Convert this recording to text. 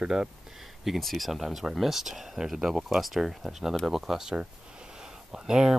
Up. You can see sometimes where I missed. There's a double cluster. There's another double cluster. One there,